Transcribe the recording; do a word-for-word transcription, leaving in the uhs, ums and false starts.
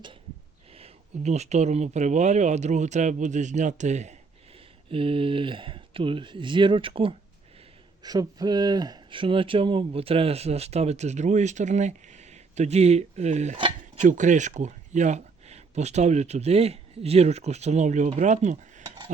Одну сторону приварю, а другу треба буде зняти е, ту зірочку, щоб е, що на цьому, бо треба заставити з другої сторони. Тоді е, цю кришку я поставлю туди, зірочку встановлю обратно.